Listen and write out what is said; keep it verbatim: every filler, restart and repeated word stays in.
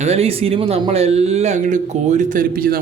എന്നാലും ഈ സിനിമ നമ്മളെല്ലാം അങ്ങോട്ട് കോരിത്തരിപ്പിച്ച്.